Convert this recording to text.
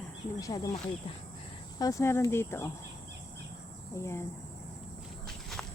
Hindi masyado makita. Tapos meron dito, oh. Ayan.